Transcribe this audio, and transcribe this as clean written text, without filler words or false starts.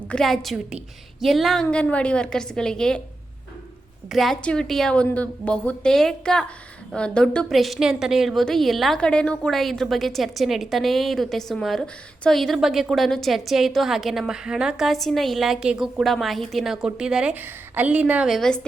Gratuity ಎಲ್ಲ ಅಂಗನವಾಡಿ ವರ್ಕರ್ಸ್ಗಳಿಗೆ ಗ್ರ್ಯಾಚ್ಯುಟಿಯ ಒಂದು ಬಹುತೇಕ ದೊಡ್ಡ ಪ್ರಶ್ನೆ ಅಂತಲೇ ಹೇಳ್ಬೋದು. ಎಲ್ಲ ಕಡೆಯೂ ಕೂಡ ಇದ್ರ ಬಗ್ಗೆ ಚರ್ಚೆ ನಡೀತಾನೇ ಇರುತ್ತೆ ಸುಮಾರು. ಸೊ ಇದ್ರ ಬಗ್ಗೆ ಕೂಡ ಚರ್ಚೆ ಆಯಿತು. ಹಾಗೆ ನಮ್ಮ ಹಣಕಾಸಿನ ಇಲಾಖೆಗೂ ಕೂಡ ಮಾಹಿತಿನ ಕೊಟ್ಟಿದ್ದಾರೆ. ಅಲ್ಲಿನ ವ್ಯವಸ್ಥೆ.